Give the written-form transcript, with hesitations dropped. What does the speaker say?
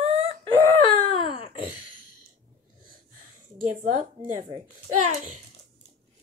Give up? Never.